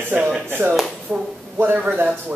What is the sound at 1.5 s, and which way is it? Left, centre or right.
Speech, right.